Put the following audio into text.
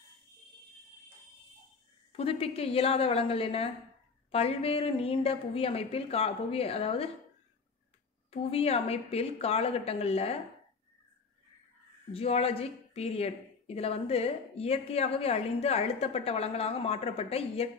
புதுப்பிக்க இயலாத வளங்கள் என்ன? பல்வேறு நீண்ட புவி அமைப்பில் அதாவது புவி அமைப்பில் காலகட்டங்களில் ஜியாலஜிக் பீரியட் இதில் வந்து இயற்கையாகவே அழிந்து அழுத்தப்பட்ட வளங்களாக மாற்றப்பட்ட.